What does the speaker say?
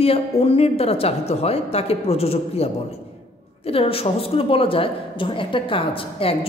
ক্রিয়া অন্যের দ্বারা চালিত হয় তাকে প্রযোজক ক্রিয়া বলে। এটা সহজ করে বলা যায়, যখন একটা কাজ একজন